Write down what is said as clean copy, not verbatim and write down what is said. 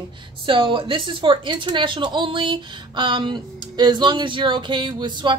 So this is for international only. As long as you're okay with